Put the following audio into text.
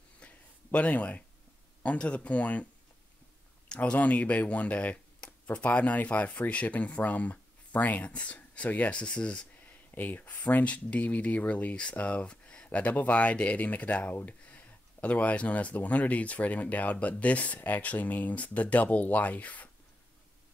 But anyway, on to the point. I was on eBay one day for $5.95 free shipping from France. So yes, this is a French DVD release of La Double Vie de Eddie McDowd, otherwise known as the 100 Deeds for Eddie McDowd, but this actually means the double life.